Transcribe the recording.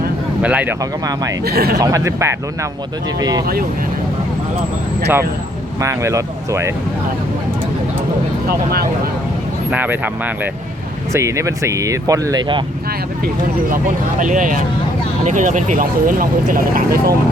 ไม่เป็นไรเดี๋ยวเขาก็มาใหม่ 2018 รุ่นนำ MotoGP เขาอยู่ไง ชอบมากเลยรถสวย ชอบมากเลย น่าไปทำมากเลย สีนี่เป็นสีพ่นเลยใช่ปะ ใช่ครับเป็นสีพ่นคือเราพ่นไปเรื่อยครับอันนี้คือจะเป็นสีรองพื้นรองพื้นเสร็จเราจะตามด้วยส้ม